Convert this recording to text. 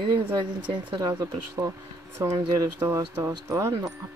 За один день сразу пришло. На самом деле ждала, ждала, ждала, но.